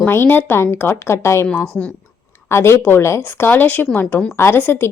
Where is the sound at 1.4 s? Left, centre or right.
Centre.